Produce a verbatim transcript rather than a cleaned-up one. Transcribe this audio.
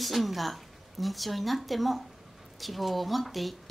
身が認知症になっても希望を持って。